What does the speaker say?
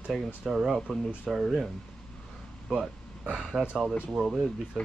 Taking the starter out, putting a new starter in. But that's how this world is, because